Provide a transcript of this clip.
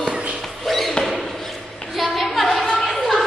Ya me parece.